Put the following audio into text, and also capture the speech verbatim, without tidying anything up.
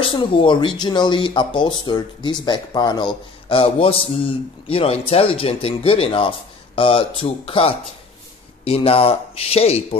Person who originally upholstered this back panel uh, was, you know, intelligent and good enough uh, to cut in a shape.